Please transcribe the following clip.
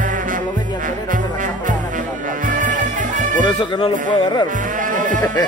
No lo ve ni al torero, pero la capa. Por eso que no lo puedo agarrar.